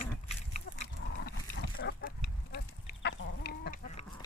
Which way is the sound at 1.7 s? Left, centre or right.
Left.